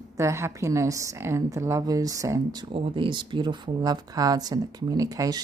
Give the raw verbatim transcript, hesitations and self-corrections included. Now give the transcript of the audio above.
The happiness and the lovers and all these beautiful love cards and the communication.